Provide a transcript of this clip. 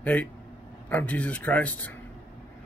Hey, I'm Jesus Christ.